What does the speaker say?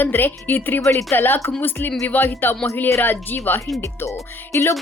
ಅಂದ್ರೆ ಈ ತ್ರಿವಳಿ ತಲಾಖ್ ಮುಸ್ಲಿಂ ವಿವಾಹಿತ ಮಹಿಳೆಯರ ಜೀವ ಹಿಂಡಿತ್ತು. ಇಲ್ಲೊಬ್ಬ.